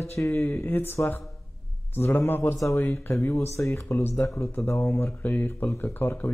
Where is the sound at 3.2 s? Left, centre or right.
Left.